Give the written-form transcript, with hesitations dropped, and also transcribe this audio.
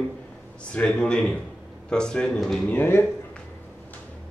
Srednju liniju. Ta srednja linija je